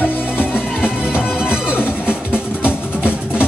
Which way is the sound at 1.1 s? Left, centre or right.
Centre.